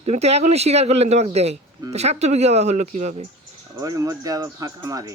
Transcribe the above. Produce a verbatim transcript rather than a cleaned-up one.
তুমি তো এখনই স্বীকার করলেন তোমাকে দেয়, তো স্বার্থ বিঘা হলো কিভাবে? ওর মধ্যে আবার ফাঁকা মারে।